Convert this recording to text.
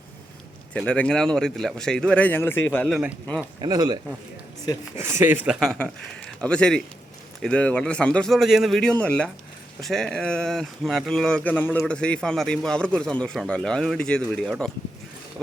ചിലരെങ്ങനെയാണെന്ന് അറിയത്തില്ല, പക്ഷേ ഇതുവരെ ഞങ്ങൾ സേഫ് അല്ലേ? എന്നാ സൊല്ലേ, സേഫ്. അപ്പോൾ ശരി, ഇത് വളരെ സന്തോഷത്തോടെ ചെയ്യുന്ന വീഡിയോ ഒന്നുമല്ല, പക്ഷേ നാട്ടിലുള്ളവർക്ക് നമ്മളിവിടെ സേഫാണെന്ന് അറിയുമ്പോൾ അവർക്കൊരു സന്തോഷമുണ്ടല്ലോ, അതിനുവേണ്ടി ചെയ്ത വീഡിയോ കേട്ടോ.